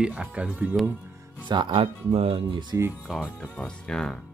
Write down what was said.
Akan bingung saat mengisi kode posnya.